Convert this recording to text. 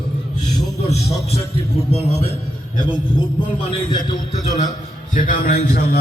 সুন্দর স্বচ্ছ একটি ফুটবল হবে এবং ফুটবল মানেই যে একটা উত্তেজনা, সেটা আমরা ইনশাল্লাহ।